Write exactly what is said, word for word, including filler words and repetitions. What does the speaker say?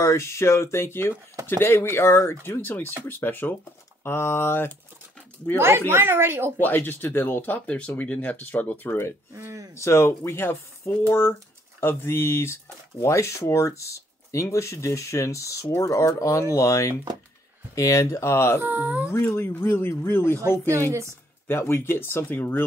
Our show. Thank you. Today we are doing something super special. Uh, we are opening Why is mine up, already open? Well, I just did that little top there so we didn't have to struggle through it. Mm. So we have four of these Weiss Schwarz English edition Sword Art Online, and uh, really, really, really hoping that we get something really.